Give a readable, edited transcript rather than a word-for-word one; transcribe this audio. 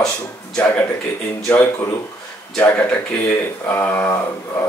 আসুক, জায়গাটাকে এনজয় করুক, জায়গাটাকে।